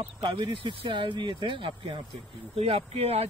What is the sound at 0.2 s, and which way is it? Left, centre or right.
Speech, right.